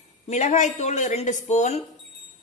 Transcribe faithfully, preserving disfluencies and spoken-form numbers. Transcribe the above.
மிளகாய் தூள் ரெண்டு ஸ்பூன்.